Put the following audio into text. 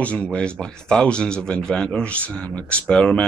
Ways by thousands of inventors and experimenters.